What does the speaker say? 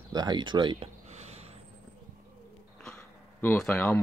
The height's right. The only thing I'm